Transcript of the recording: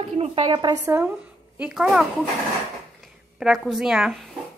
Que não pega pressão e coloco pra cozinhar.